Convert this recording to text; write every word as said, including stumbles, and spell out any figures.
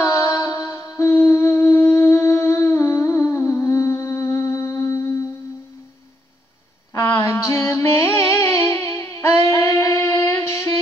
हूँ। आज मैं अर्श।